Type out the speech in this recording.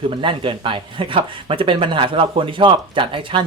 คือมันแน่นเกินไปนะครับ มันจะเป็นปัญหาสำหรับคนที่ชอบจัด action.